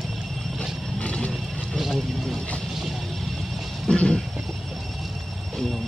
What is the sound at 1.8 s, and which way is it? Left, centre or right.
Vehicle, centre.